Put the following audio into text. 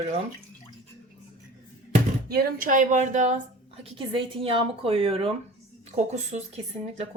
Yarım çay bardağı hakiki zeytinyağımı koyuyorum. Kokusuz, kesinlikle.